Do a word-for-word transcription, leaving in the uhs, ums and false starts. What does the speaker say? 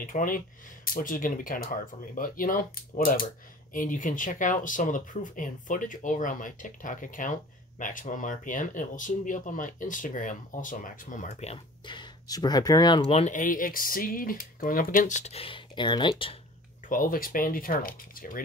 twenty, which is gonna be kinda hard for me, but you know, whatever. And you can check out some of the proof and footage over on my TikTok account, Maximum R P M, and it will soon be up on my Instagram, also Maximum R P M. Super Hyperion one A Exceed going up against Airknight twelve Expand Eternal. Let's get ready.